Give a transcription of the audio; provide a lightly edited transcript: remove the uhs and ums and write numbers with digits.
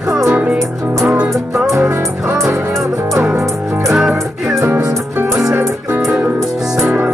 Call me on the phone, call me on the phone. Girl, I refuse, you must have me confused with some other.